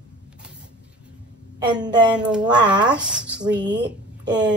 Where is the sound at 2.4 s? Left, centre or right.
Centre.